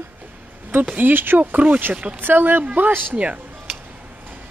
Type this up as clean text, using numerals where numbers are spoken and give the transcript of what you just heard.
Тут еще круче, тут целая башня.